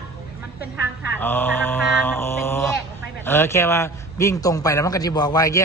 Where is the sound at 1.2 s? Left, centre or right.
Centre.